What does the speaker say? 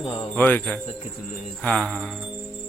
होय काय? सख्खे चुलत. हा हा.